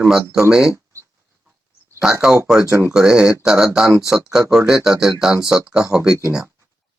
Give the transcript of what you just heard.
মাধ্যমে টাকা উপার্জন করে, তারা দান সদকা করলে তাদের দান সদকা হবে কিনা?